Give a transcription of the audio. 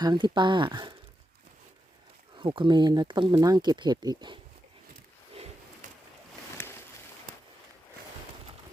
ครั้งที่ป้า หกเขมรแล้วต้องมานั่งเก็บเห็ดอีก